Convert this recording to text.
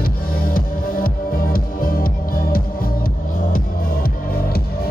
(no speech)